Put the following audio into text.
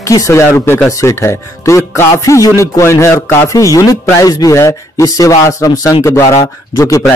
21,000 रुपए का सेट है। तो ये काफी यूनिक कॉइन है और काफी यूनिक प्राइस भी है इस सेवा आश्रम संघ के द्वारा जो कि।